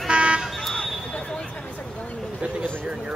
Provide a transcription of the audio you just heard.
That's the only time I started yelling. The good thing is when you're in Europe.